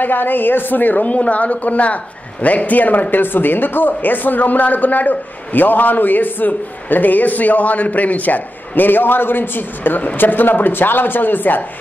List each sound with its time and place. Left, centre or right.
0.0 s speech: left